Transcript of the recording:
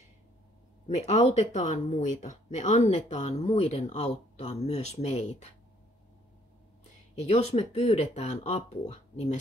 Me autetaan muita, me annetaan muiden auttaa myös meitä. Ja jos me pyydetään apua, niin me